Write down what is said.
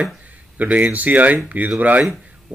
equal to NCI P to the power I.